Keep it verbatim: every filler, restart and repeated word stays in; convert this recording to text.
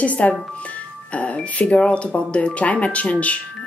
Have uh, figured out about the climate change.